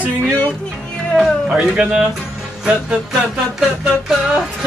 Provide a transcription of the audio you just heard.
Seeing you? Are you gonna? Da, da, da, da, da, da, da.